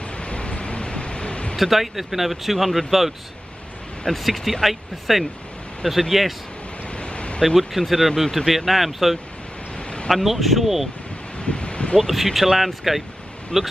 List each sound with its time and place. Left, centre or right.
0.0 s a sound: left
1.6 s speech: centre
4.1 s speech: centre
6.9 s a sound: left
7.4 s speech: centre
9.8 s a sound: left
10.1 s speech: centre
11.3 s rustling leaves: left
12.1 s speech: centre